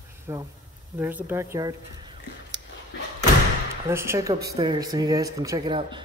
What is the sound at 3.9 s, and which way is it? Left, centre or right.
Speech, centre.